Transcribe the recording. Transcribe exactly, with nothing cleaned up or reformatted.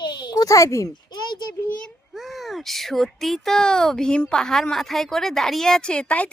কোথায় ভীম? এই যে ভীম। সত্যি তো ভীম পাহাড় মাথায় করে দাঁড়িয়ে আছে, তাই।